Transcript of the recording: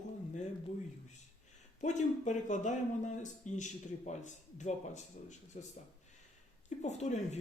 Не боюсь. Потім перекладаємо на інші три пальці. Два пальці залишилось. Ось так. І повторюємо.